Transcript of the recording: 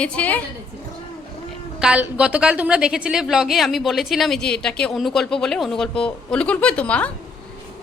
গতকাল তোমরা দেখেছিলে ব্লগে, আমি বলেছিলাম এই যে এটাকে অনুকল্প বলে, অনুকল্পই তো মা।